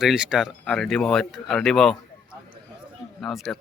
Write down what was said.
Reel star RD भाऊ आहेत. RD भाऊ, नमस्कार.